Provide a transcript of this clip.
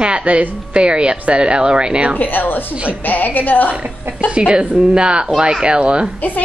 Cat that is very upset at Ella right now. Look at Ella, she's like backing up. She does not like Ella. It's